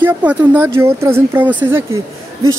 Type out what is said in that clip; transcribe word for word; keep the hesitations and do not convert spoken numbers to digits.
Que oportunidade de ouro trazendo para vocês aqui.